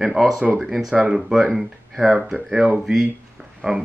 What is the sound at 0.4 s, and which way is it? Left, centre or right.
Speech, centre.